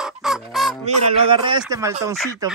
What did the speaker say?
Ya. Mira, lo agarré a este maltoncito.